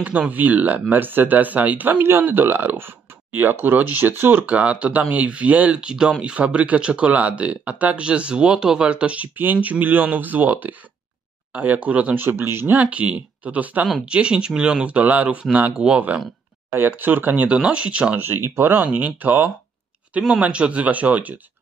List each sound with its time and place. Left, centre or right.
0.0 s speech: right
4.5 s speech: centre
16.7 s speech: right
18.2 s speech: right